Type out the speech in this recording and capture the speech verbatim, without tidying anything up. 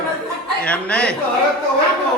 એમ નહીં.